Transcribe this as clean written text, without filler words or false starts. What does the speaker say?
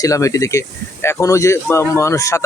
ছিলাম এটি দেখে। এখন ওই যে মানুষ সাঁতার।